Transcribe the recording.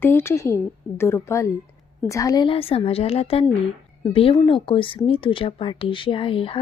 तेजहीन, दुर्बल झालेल्या समाजाला त्यांनी भिवू नकोस, मी तुझ्या पाठीशी आहे. हा.